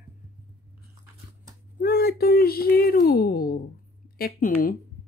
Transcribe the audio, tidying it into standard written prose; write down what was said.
Ai, tão giro! É comum.